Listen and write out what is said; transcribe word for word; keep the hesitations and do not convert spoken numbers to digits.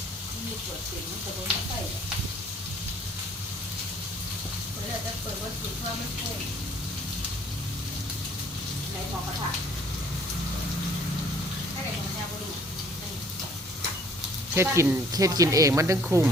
มันมีเปิดเสียงมันกระโดดมาใส่ เปิดแล้วจะเปิดว่าสุดว่ามันฟุ้ง ไหนหมอกระทะ ถ้าไหนของแท้บ่รู้ เฮ็ดกินเฮ็ดกินเองมันถึงคุ้ม